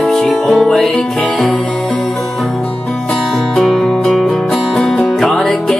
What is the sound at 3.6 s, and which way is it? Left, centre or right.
Music, centre.